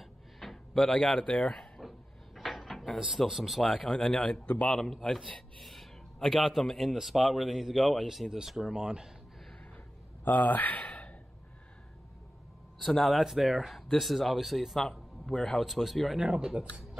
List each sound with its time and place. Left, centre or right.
0.0 s a sound: centre
1.8 s drawer open or close: centre
3.3 s a man's voice: centre
3.7 s speech: centre
4.7 s speech: centre
5.6 s a sound: centre
6.2 s a man's voice: centre
8.0 s a man's voice: centre
10.2 s a sound: left
12.9 s a man's voice: centre